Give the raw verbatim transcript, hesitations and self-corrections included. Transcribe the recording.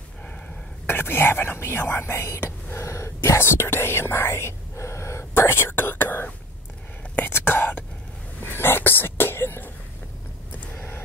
Gonna be having a meal I made yesterday in my pressure cooker. It's called Mexican.